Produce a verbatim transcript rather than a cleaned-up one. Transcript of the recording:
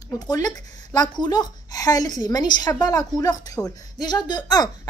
وتقول لك la couleur حالت لي، مانيش حابة la couleur تحول. Déjà de un.